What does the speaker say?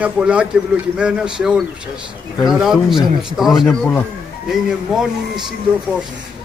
Πολλά και ευλογημένα σε όλους σας. Η χαρά της Αναστάσεως να είναι μόνιμη σύντροφός σας.